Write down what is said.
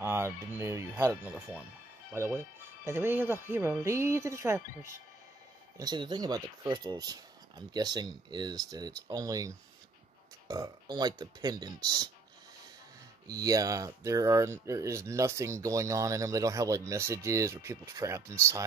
I didn't know you had another form. By the way of the hero leads to the Triforce. And see, the thing about the crystals, I'm guessing, is that it's only, unlike the pendants, yeah, there is nothing going on in them. They don't have, like, messages or people trapped inside.